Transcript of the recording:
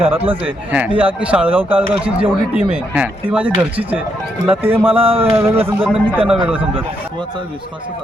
घरातलंच आहे. ती अख्खी शाळगाव काळगावची जेवढी टीम आहे ती माझी घरचीच आहे ना. ते मला वेगळं समजत ना मी त्यांना वेगळं समजत. महत्वाचा विश्वासच.